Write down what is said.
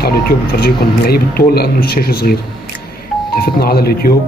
على اليوتيوب بفرجيكم نلاقيه بالطول لأنه الشاشة صغيرة. إذا فتنا على اليوتيوب.